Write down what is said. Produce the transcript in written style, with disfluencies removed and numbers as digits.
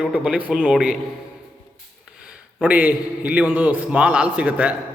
ಯೂಟ್ಯೂಬಲ್ಲಿ ಫುಲ್ ನೋಡಿ. ನೋಡಿ, ಇಲ್ಲಿ ಒಂದು ಸ್ಮಾಲ್ ಹಾಲ್ ಸಿಗುತ್ತೆ.